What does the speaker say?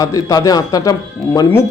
তাদের আত্মাটা মানে মুক্ত।